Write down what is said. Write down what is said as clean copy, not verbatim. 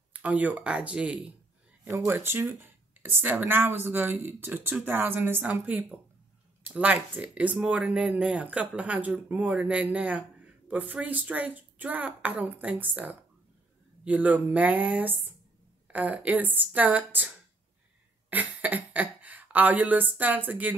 On your IG. And what you, 7 hours ago, 2,000 and some people liked it. It's more than that now. A couple of hundred more than that now. But free straight drop, I don't think so. Your little mass instant. All your little stunts are getting